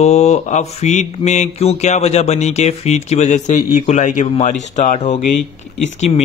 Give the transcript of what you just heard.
तो अब फीड में क्यों, क्या वजह बनी कि फीड की वजह से ई कोलाई की बीमारी स्टार्ट हो गई? इसकी।